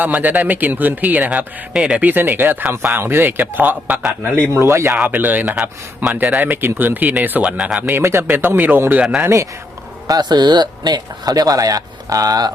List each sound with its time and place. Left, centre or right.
0.0 s speech: right
1.7 s speech: centre
2.0 s speech: right
4.5 s speech: right
5.0 s speech: right
7.4 s speech: centre
7.9 s speech: right
8.9 s speech: centre
9.2 s speech: right
10.1 s speech: right